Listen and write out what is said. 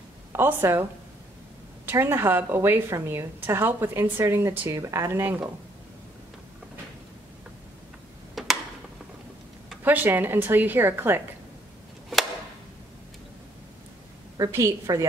Also, turn the hub away from you to help with inserting the tube at an angle. Push in until you hear a click. Repeat for the